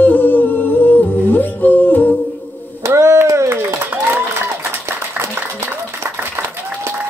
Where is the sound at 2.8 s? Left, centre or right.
Right.